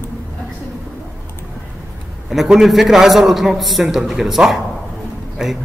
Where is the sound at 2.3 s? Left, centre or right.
Centre.